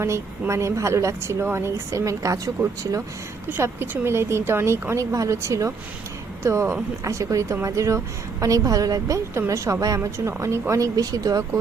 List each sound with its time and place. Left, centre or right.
0.0 s a woman's voice: right
3.6 s a woman's voice: right